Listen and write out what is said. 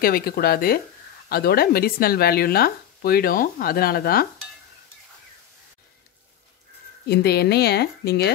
வைக்கக்கூடாது, அதோட மெடிசினல் வேல்யூலாம் போயிடும். அதனால தான் இந்த எண்ணெயை நீங்கள்